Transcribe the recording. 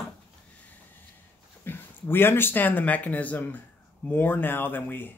We understand the mechanism more now than we